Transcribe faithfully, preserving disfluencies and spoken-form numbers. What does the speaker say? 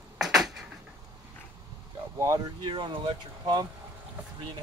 Got water here on electric pump, three and a